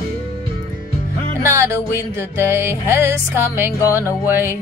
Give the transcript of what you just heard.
Another winter day has come and gone away.